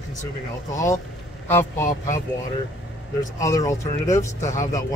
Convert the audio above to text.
Consuming alcohol, have pop, have water. There's other alternatives to have that.